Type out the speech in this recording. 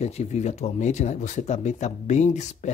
A gente vive atualmente, né? Você também está bem desperto.